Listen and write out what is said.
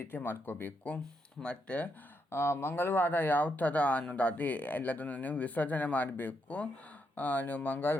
ರೀತಿ ಮಾಡ್ಕೋಬೇಕು. ಮತ್ತು ಮಂಗಳವಾರ ಯಾವ ಥರ ಅನ್ನೋದಾದರೆ ಎಲ್ಲದನ್ನು ನೀವು ವಿಸರ್ಜನೆ ಮಾಡಬೇಕು. ನೀವು.